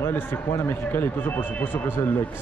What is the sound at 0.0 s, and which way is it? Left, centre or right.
Speech, left.